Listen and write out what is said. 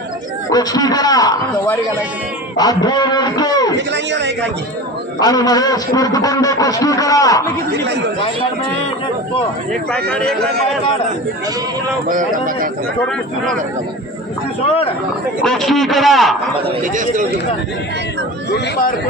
कुस्ती करा. अभय रेडके आणि महेश कुर्तकुंडे कुस्ती करा. कुस्ती करा.